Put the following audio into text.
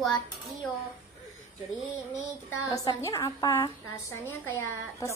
Buat Io. Jadi ini kita resepnya apa? Rasanya kayak.